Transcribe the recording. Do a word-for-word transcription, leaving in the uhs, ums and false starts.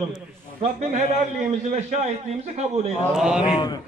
Rabbim helalliğimizi ve şahitliğimizi kabul eylesin. Amin.